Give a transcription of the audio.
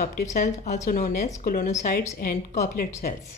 Absorptive cells, also known as colonocytes and goblet cells.